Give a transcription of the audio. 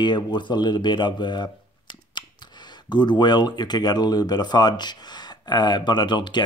With a little bit of goodwill, you can get a little bit of fudge, but I don't get.